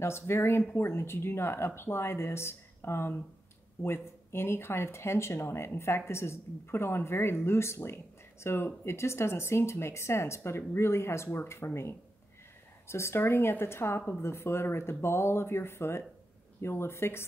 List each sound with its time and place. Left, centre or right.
0.0 s speech: left